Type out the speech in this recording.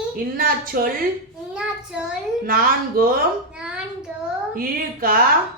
இன்னாச்சொல். இன்னாச்சொல். நான்கும். நான்கும். இழுக்கா.